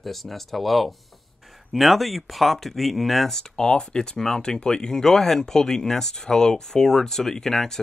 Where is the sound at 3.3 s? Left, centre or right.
Centre.